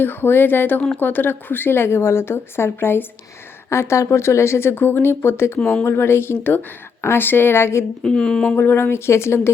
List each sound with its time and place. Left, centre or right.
0.0 s speech: left
5.5 s speech: centre
5.8 s speech: left
8.0 s speech: centre
8.5 s speech: left